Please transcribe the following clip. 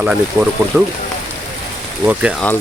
కోరుకుంటూ okay all.